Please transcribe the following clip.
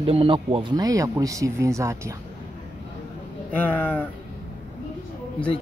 Munakuwavu naye yakureceivinze atya? Nze.